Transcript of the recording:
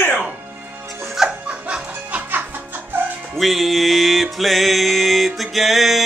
We played the game.